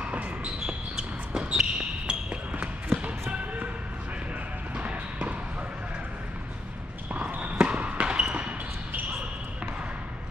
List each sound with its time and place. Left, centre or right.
0.7 s basketball bounce: centre
4.7 s basketball bounce: right
7.2 s basketball bounce: right